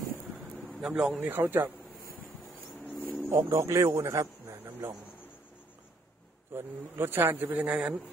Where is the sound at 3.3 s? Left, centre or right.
Right.